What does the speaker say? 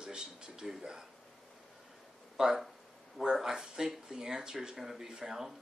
Position to do that. But where I think the answer is going to be found